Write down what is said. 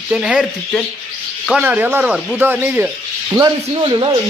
Her tipten kanaryalar var. Bu da neydi? Bunların ismi ne oluyor lan?